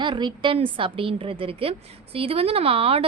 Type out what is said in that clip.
Returns அப்படின்றது இருக்குது. So இது வந்து நம்ம ஆர்டர்.